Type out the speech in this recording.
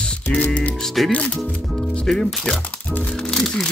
Stadium? Stadium? Yeah.